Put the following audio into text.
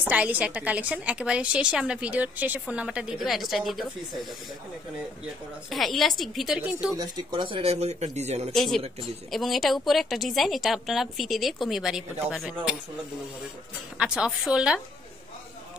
Stylish একটা collection. একেবারে শেষে আমরা ভিডিওর শেষে ফোন নাম্বারটা দিয়ে দেবো, অ্যাড্রেসটা দিয়ে দেবো। ফ্রি সাইজ আছে, দেখেন এখানে ইয়ে করা আছে। হ্যাঁ, ইলাস্টিক ভিতরে কিন্তু ইলাস্টিক করা আছে। এটা হলো একটা ডিজাইন, অনেক সুন্দর একটা ডিজাইন। এবং এটা উপরে একটা ডিজাইন, এটা আপনারা ফিতে দিয়ে কমিয়ে বাড়িয়ে পড়তে পারবেন। এটা of shoulder, on shoulder দুটোভাবে করতে পারবেন। আচ্ছা, অফ শোল্ডার।